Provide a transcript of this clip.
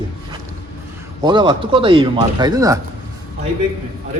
O da baktık, o da iyi bir markaydı da. Aybek mi?